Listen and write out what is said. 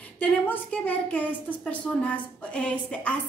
Tenemos que ver que estas personas